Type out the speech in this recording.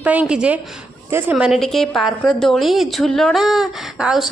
ପାଇଁକି ଯେ ସେମାନେ ଟିକେ ପାର୍କର ଦୋଳି, ଝୁଲଣା ଆଉ।